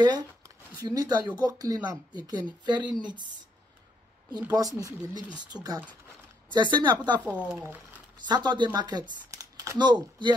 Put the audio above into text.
If you need that, you go clean them again. Very neat. Inbox me if you live in Stuttgart. They say me I put that for Saturday market. No, yeah.